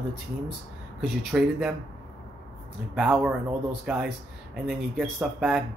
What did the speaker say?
Other teams because you traded them, like Bauer and all those guys, and then you get stuff back.